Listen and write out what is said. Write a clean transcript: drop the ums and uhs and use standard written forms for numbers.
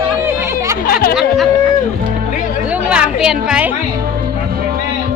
ลุงหว่างเปลี่ยนไป ไม่แม่